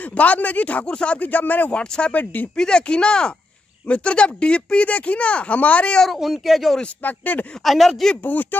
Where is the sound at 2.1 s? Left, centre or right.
Left.